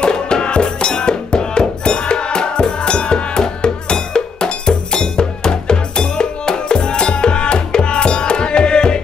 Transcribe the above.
(no speech)